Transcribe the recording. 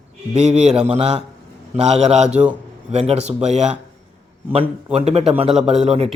BV Ramana, Nagaraju, Venkata Subbaiah, Vontimitta మండల పరిధిలోని.